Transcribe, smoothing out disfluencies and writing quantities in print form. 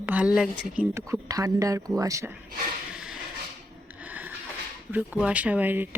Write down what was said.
ভাল লাগছে, কিন্তু খুব ঠান্ডা আর কুয়াশা, পুরো কুয়াশা বাইরেটা।